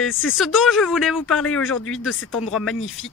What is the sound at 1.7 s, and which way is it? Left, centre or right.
Speech, left.